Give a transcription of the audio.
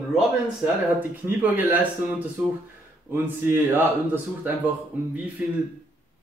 Robbins, ja, der hat die Kniebeugeleistung untersucht und sie, ja, untersucht einfach, um wie viel